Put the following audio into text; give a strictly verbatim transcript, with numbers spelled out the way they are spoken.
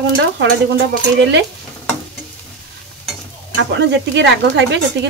ଗୁଣ୍ଡ, ହଳଦୀ ଗୁଣ୍ଡ ପକେଇଦେଲେ। ଆପଣ ଯେତିକି ରାଗ ଖାଇବେ ସେତିକି।